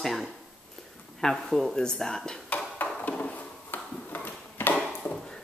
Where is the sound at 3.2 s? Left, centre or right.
Left.